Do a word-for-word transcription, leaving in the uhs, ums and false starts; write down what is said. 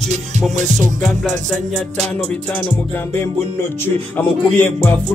Mumweso gambla zanya tano bitano mugambe mbuno cwi amukubye bwafu.